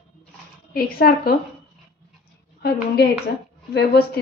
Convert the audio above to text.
एकसारखं हलवून घ्यायचं व्यवस्थित.